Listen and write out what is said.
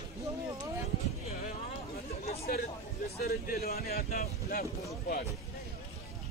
لەسەر دێلوانەی هەتا لا خوارێ.